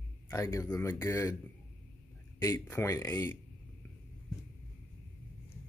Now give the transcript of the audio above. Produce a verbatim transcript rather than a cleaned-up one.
I give them a good eight point eight.